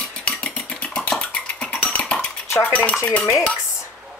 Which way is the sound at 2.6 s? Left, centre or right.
Left.